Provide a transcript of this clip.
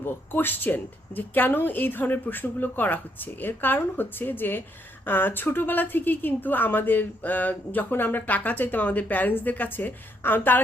question যে কেন এই ধরনের প্রশ্নগুলো করা হচ্ছে, এর কারণ হচ্ছে যে ছোটবেলা থেকেই কিন্তু আমাদের যখন আমরা টাকা চাইতাম আমাদের প্যারেন্টসদের কাছে, তারা